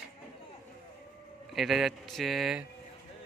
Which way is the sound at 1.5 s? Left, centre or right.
Centre.